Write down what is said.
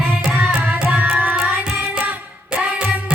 நாதானனா தனம்.